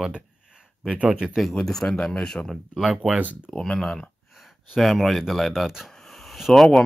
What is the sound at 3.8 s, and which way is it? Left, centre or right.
Speech, centre.